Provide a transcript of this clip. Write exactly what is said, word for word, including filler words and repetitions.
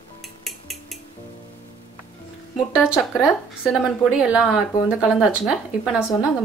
முட்டை, சர்க்கரை, சின்னமன் பொடி எல்லாம் இப்போ வந்து கலந்தாச்சுங்க. இப்போ நான் சொன்ன அந்த